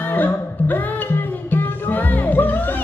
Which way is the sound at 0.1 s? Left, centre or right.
Left.